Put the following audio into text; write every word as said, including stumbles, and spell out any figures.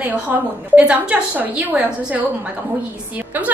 你要開門，你就咁着睡衣會有少少唔係咁好意思。咁所以。